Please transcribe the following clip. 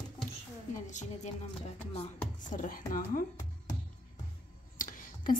هنا العجينة ديالنا من بعد ما سرحناها.